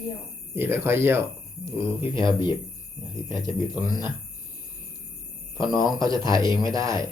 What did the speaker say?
บีบแล้วค่อยเยี่ยวดูพี่แพรบีบพี่แพรจะบีบตรงนั้นนะ เพราะน้องเขาจะถ่ายเองไม่ได้